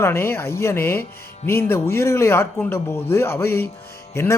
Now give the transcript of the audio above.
ஐயனே, நீ இந்த உயிர்களை ஆட்கொண்ட போது அவையை என்ன